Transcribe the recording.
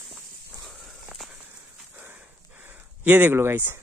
ये देख लो गाइस।